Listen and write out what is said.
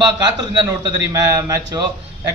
ಕಾತರದಿಂದ ನೋಡ್ತಾ ಇದ್ದಾರೆ ಈ ಮ್ಯಾಚು.